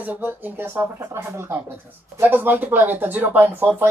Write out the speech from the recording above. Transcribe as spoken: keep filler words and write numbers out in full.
In case of tetrahedral complexes. Let us multiply with zero point four five.